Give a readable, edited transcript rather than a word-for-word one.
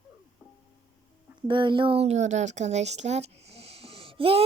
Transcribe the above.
Böyle oluyor arkadaşlar. Ve